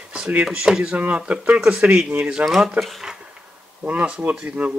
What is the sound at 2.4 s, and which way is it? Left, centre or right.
Speech, centre.